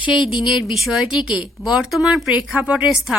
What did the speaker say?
সেই দিনের বিষয়টিকে বর্তমান প্রেক্ষাপটে।